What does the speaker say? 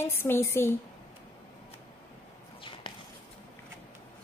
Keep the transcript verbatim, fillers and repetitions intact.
Thanks, Macy.